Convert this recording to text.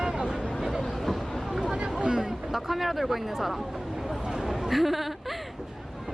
나 카메라 들고 있는 사람.